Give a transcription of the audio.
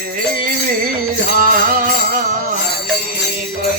এই বিধান।